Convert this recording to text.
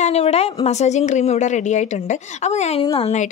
ഞാനിവിടെ massaging cream ഇവിടെ ready ആയിട്ടുണ്ട്. അപ്പോൾ ഞാനിത് നന്നായിട്ട്